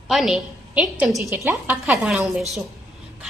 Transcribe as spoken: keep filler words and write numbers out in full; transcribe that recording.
અને એક ચમચી જેટલા આખા ધાણા ઉમેરશું.